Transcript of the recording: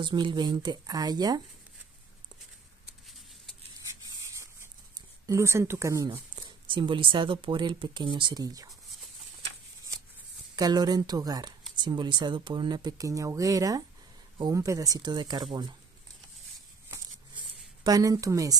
2020 haya luz en tu camino, simbolizado por el pequeño cerillo. Calor en tu hogar, simbolizado por una pequeña hoguera o un pedacito de carbón. Pan en tu mesa.